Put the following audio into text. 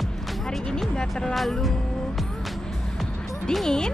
Hari ini nggak terlalu dingin.